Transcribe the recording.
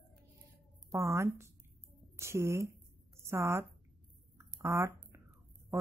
5, 6, 7, 8।